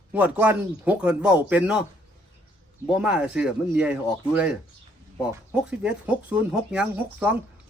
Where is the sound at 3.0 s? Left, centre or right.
Centre.